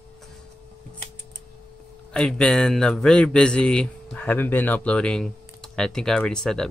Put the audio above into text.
I've been very busy, haven't been uploading. I think I already said that.